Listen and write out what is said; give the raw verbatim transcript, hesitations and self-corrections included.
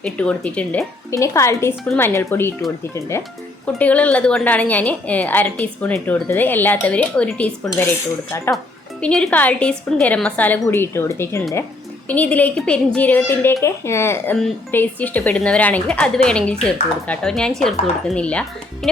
ഇട്ട് കൊടുത്തിട്ടുണ്ട്. പിന്നെ കാൽ ടീസ്പൂൺ മഞ്ഞൾപ്പൊടി ഇട്ട് കൊടുത്തിട്ടുണ്ട്. കുട്ടികളുള്ളത് കൊണ്ടാണ് ഞാൻ അര ടീസ്പൂൺ ഇട്ട് കൊടുത്തത്. അല്ലാത്തവർ ഒരു ടീസ്പൂൺ വരെ ഇട്ട് കൊടുക്കാം കേട്ടോ. പിന്നെ ഒരു കാൽ ടീസ്പൂൺ ഗരം മസാല കൂടി ഇട്ട് കൊടുത്തിട്ടുണ്ട്. പിന്നെ ഇതിലേക്ക് പെരുംജീരകത്തിന്റെയൊക്കെ ടേസ്റ്റ് ഇഷ്ടപ്പെടുന്നവരാണെങ്കിൽ അത് വേണമെങ്കിൽ ചേർത്ത് കൊടുക്കാം കേട്ടോ. ഞാൻ ചേർത്ത് കൊടുക്കുന്നില്ല. പിന്നെ.